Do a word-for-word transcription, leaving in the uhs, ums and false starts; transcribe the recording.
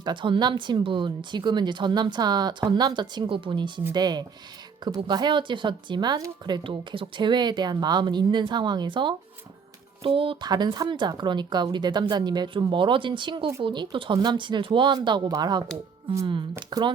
그러니까 전 남친분, 지금은 이제 전남차, 전남자친구분이신데 그분과 헤어지셨지만 그래도 계속 재회에 대한 마음은 있는 상황에서 또 다른 삼자, 그러니까 우리 내담자님의 좀 멀어진 친구분이 또 전 남친을 좋아한다고 말하고, 음, 그런.